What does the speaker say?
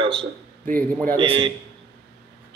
Dê uma olhada assim.